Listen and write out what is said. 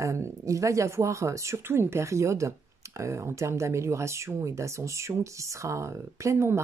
Il va y avoir surtout une période en termes d'amélioration et d'ascension qui sera pleinement